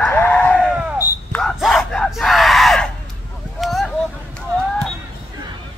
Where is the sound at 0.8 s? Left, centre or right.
Centre.